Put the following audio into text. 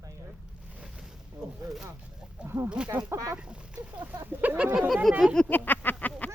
ลุงกำปาก